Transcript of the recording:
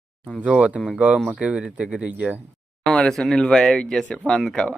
આમ જોવો તમે, ગળમાં કેવી રીતે ગરી ગયા છે. અમારે સુનિલભાઈ આવી ગયા છે પાન ખાવા.